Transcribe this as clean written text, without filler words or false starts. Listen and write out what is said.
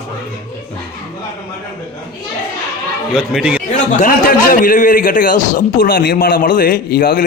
ಇವತ್ತು ಮೀಟಿಂಗ್. ಘನತ್ಯಾಜ್ಯ ವಿಲೇವಾರಿ ಘಟಕ ಸಂಪೂರ್ಣ ನಿರ್ಮಾಣ ಮಾಡದೆ ಈಗಾಗಲೇ.